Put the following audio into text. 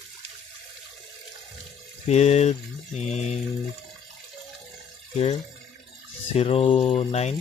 Field in here 09.